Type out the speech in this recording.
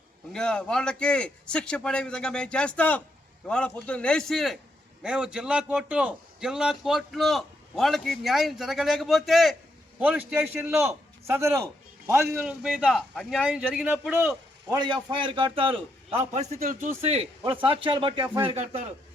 ఇంకా వాళ్ళకి శిక్ష పడే విధంగా మేము చేస్తాం. ఇవాళ పొద్దున్న లేచి మేము జిల్లా కోర్టులో వాళ్ళకి న్యాయం జరగలేకపోతే పోలీస్ స్టేషన్లో సదరు బాధితుల మీద అన్యాయం జరిగినప్పుడు వాళ్ళు ఎఫ్ఐఆర్ కడతారు. ఆ పరిస్థితులు చూసి వాళ్ళ సాక్ష్యాలు బట్టి ఎఫ్ఐఆర్ కడతారు.